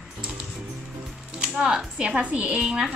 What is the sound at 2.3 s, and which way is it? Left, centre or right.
Speech, right.